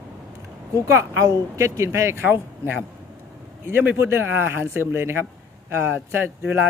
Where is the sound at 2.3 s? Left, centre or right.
Right.